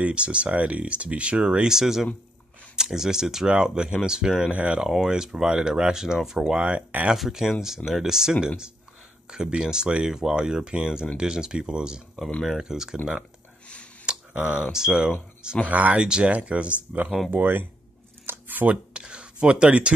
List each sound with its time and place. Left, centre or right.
0.0 s speech: right
1.7 s speech: centre
4.5 s speech: right
4.8 s speech: centre
7.2 s speech: centre
14.1 s tick: centre
14.5 s speech: centre
15.6 s speech: right
16.0 s speech: centre
17.3 s speech: right
18.2 s shuffling cards: right
18.7 s speech: centre